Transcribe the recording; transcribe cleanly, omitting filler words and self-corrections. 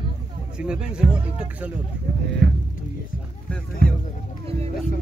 Si le ven, al toque sale otro.